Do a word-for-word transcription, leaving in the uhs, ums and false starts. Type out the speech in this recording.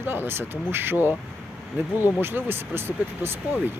Тому що не було можливості приступити до сповіді.